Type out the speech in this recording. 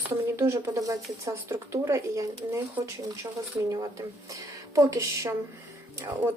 Мені дуже подобається ця структура, і я не хочу нічого змінювати. Поки що. От.